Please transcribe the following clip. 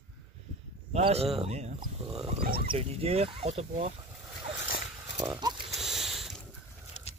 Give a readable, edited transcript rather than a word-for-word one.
Ah, c'est donné, hein. Ouais. Tu as une idée? Prends boire. Ouais.